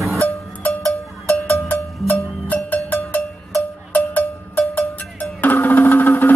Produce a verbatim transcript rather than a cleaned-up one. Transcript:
(no speech)